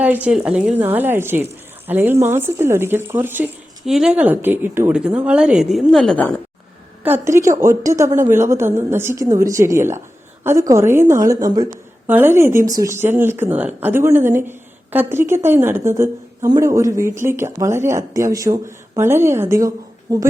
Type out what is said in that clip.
ആഴ്ചയിൽ അല്ലെങ്കിൽ 4 ആഴ്ചയിൽ അല്ലെങ്കിൽ മാസത്തിലൊരിക്കൽ കുറച്ച് ഇലകളൊക്കെ ഇട്ട് കൊടുക്കുന്നത് വളരെയധികം നല്ലതാണ്. കത്തിരിക്ക ഒറ്റ തവണ വിളവ് തന്ന് നശിക്കുന്ന ഒരു ചെടിയല്ല. അത് കുറേ നാൾ നമ്മൾ വളരെയധികം സൂക്ഷിച്ചാൽ നിൽക്കുന്നതാണ്. അതുകൊണ്ട് തന്നെ കത്തിരിക്ക തൈ നടുന്നത് നമ്മുടെ ഒരു വീട്ടിലേക്ക് വളരെ അത്യാവശ്യവും വളരെയധികം.